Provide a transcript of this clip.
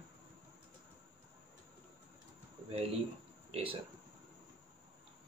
Validation.